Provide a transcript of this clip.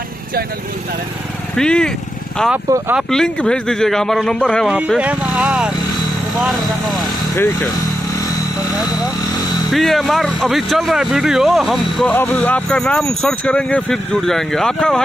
Channel बोलता है। P आप लिंक भेज दीजिएगा, हमारा नंबर है वहाँ पे। PMR Kumar Rangwa. ठीक है, PMR अभी चल रहा है वीडियो, हम अब आपका नाम सर्च करेंगे फिर जुड़ जाएंगे। आपका।